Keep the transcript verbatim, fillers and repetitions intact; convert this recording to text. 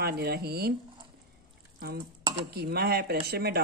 रहीम। हम जो कीमा है प्रेशर में डाल।